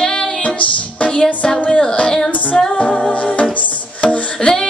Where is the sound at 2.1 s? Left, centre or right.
Left.